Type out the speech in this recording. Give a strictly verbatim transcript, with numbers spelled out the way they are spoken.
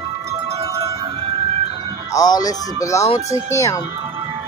All this belongs to him.